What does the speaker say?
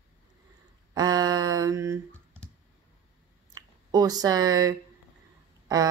Also,